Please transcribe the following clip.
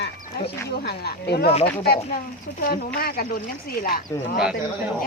แล้วสิอยู่หันล่ะเดี๋ยวรอกันแป๊บหนึงสุเธอหนูมากันดนจังสี่ล่ะ เออ เป็น